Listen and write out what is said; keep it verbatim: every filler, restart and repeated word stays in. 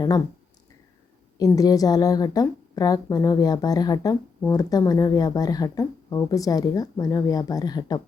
ഇന്ദ്രിയചാലകഘട്ടം, പ്രാക് മനോവ്യാപാരഘട്ടം, മൂർത്ത മനോവ്യാപാരഘട്ടം, ഔപചാരിക മനോവ്യാപാരഘട്ടം.